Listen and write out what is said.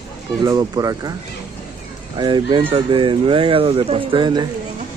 Poblado por acá. Ahí hay ventas de nuégados, de pasteles.